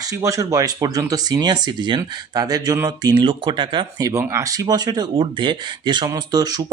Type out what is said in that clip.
80 বছর বয়স পর্যন্ত সিনিয়র সিটিজেন তাদের জন্য 3 লক্ষ টাকা এবং 80 বছরের ঊর্ধ্বে যে সমস্ত সুপার